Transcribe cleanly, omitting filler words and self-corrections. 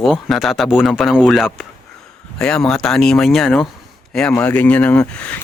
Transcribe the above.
Oh, natatabunan pa ng ulap. Ayan, mga taniman niya, no? Ayan, mga ganyan ang